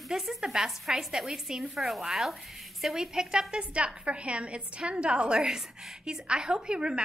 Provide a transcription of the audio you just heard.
This is the best price that we've seen for a while. So we picked up this duck for him. It's $10. I hope he remembers.